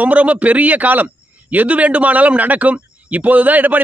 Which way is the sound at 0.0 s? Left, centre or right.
Right.